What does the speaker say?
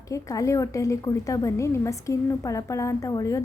ಖಾಲಿ ಹೊಟ್ಟೆಯಲ್ಲಿ ಕುಡಿತಾ ಬನ್ನಿ, ನಿಮ್ಮ ಸ್ಕಿನ್ನು ಪಳಪಳ ಅಂತ ಹೊಳೆಯೋದು.